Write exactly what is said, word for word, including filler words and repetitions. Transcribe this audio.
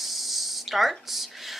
Starts.